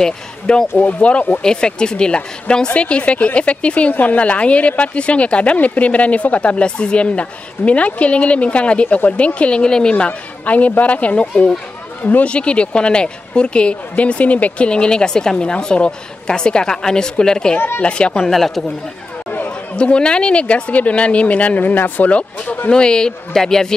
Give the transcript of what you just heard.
Donc o bɔra o effectif de la. Donc ce qui fait que effectif in kɔnɔna la, an ye répartition kɛ k'a daminɛ première année fo ka taa bila sixième na. Minɛn kelen kelen min kan ka di ekɔliden kelen kelen min ma, an ye baara kɛ n'o o logique de kɔnɔna ye pour que denmisɛnnin bɛɛ kelen kelen ka se ka minɛn sɔrɔ, ka se k'a ka année scolaire kɛ lafiya kɔnɔna la cogo min na. Dugu naani ni garisɛgɛ donna nin minɛn ninnu na fɔlɔ, n'o ye Dabiya.